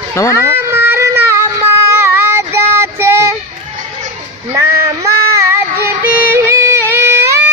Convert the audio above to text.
নামো নামো। আমার নামাজ আছে, নামাজ।